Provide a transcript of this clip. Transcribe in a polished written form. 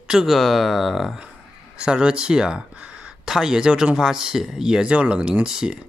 这个散热器啊，它也叫蒸发器，也叫冷凝器。